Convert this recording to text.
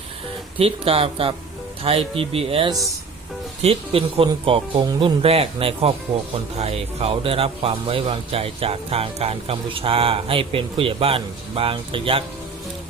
ทิศกล่าวกับไทย PBS ทิศเป็นคนก่อกงรุ่นแรกในครอบครัวคนไทย เขาได้รับความไว้วางใจจากทางการกัมพูชาให้เป็นผู้ใหญ่บ้านบางกะยัก